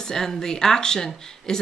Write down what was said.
And the action is